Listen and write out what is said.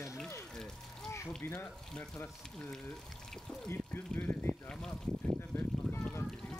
Gelmiş. Evet. Şu bina mesela ilk gün böyle değildi ama dünden beri patlamalar veriyor.